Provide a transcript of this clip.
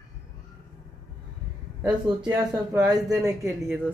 अरे सोचे यार सरप्राइज देने के लिए।